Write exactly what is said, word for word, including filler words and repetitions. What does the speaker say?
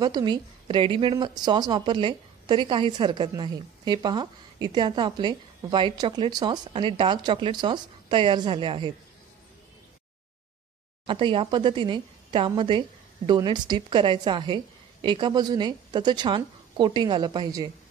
तुम्ही readymade sauce वापरले तरी काहीच हरकत नाही. हे पहा, इथे आता आपले white chocolate sauce आणि dark chocolate sauce तयार झाले आहेत. आता या पद्धतीने त्यामध्ये डोनट्स डीप करायचं आहे. एका बाजूने त्याचं छान कोटिंग आलं पाहिजे.